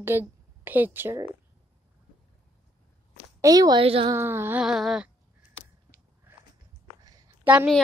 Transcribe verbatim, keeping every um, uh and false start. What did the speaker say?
Good picture. Anyways, uh, that means.